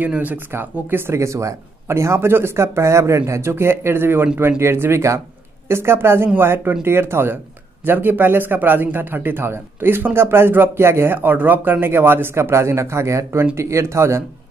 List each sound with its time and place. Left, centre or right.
0.0 s a man's voice: right
11.1 s a man's voice: right